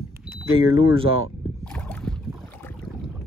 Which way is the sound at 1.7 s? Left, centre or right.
Centre.